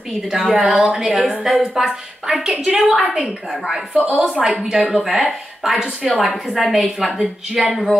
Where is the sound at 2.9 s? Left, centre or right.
Centre.